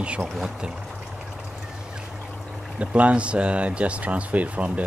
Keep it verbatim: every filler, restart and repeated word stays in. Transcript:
Of water. The plants uh, just transferred from the.